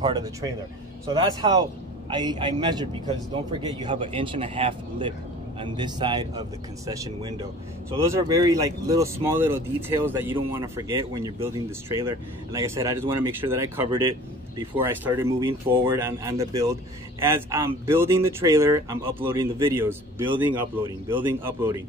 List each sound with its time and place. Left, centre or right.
0.0 s speech: centre